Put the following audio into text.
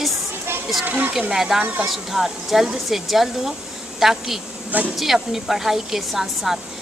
इस स्कूल के मैदान का सुधार जल्द से जल्द हो, ताकि बच्चे अपनी पढ़ाई के साथ साथ।